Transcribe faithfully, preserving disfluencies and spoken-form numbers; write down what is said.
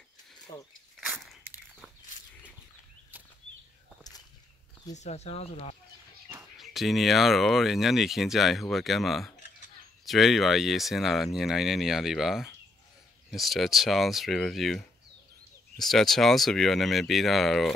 ဟုတ် Mister Charles ဆိုတာ ဒီနေရာတော့ညနေခင်းကျရင်ဟိုဘက်ကမ်းမှာကျွဲတွေပါရေဆင်းလာတာမြင်နိုင်တဲ့နေရာလေးပါ။ Mister Charles Riverview Mister Charles ဆိုပြီးတော့နာမည်ပေးထားတာတော့။